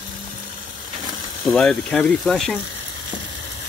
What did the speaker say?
Below the cavity flashing.